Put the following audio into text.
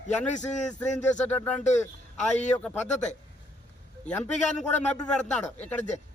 NVC screen చేసేటటువంటి ఈ యొక్క పద్ధతి ఎంపీ గారిని కూడా మభ్య పెడుతున్నాడు. ఇక్కడ.